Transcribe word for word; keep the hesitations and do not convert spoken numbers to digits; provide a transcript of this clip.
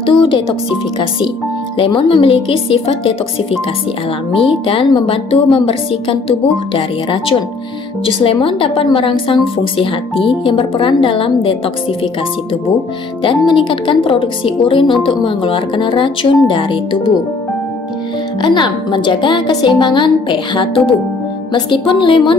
Detoksifikasi. Lemon memiliki sifat detoksifikasi alami dan membantu membersihkan tubuh dari racun. Jus lemon dapat merangsang fungsi hati yang berperan dalam detoksifikasi tubuh dan meningkatkan produksi urin untuk mengeluarkan racun dari tubuh. enam. Menjaga keseimbangan P H tubuh. Meskipun lemon